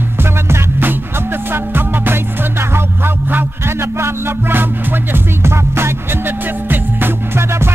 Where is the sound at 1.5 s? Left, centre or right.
Right.